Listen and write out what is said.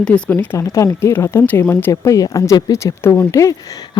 తీసుకుని కనకానికి వ్రతం చేయమని చెప్పయ్యా అని చెప్పి చెప్తూ ఉంటే.